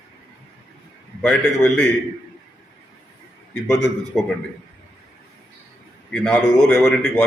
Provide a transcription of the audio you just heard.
బయటకు వెళ్ళి ఇబ్బందులు తెచ్చుకోకండి. ఈ 4 రోజులు ఎవరింటికి.